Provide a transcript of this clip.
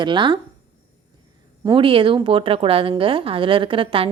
மூடி எதுவும் போட்டுறக்கூடாதுங்க. அதில் இருக்கிற தண்ணி.